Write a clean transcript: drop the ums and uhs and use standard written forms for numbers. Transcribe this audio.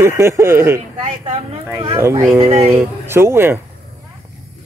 Miền Tây tôm nó Tôm sú nha.